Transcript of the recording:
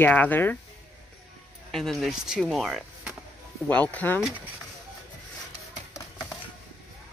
Gather. And then there's two more. Welcome.